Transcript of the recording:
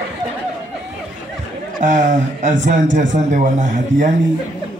Asante, asante wana Athiani.